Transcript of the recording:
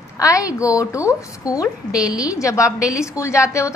I go to school daily. जब आप daily school जाते हो।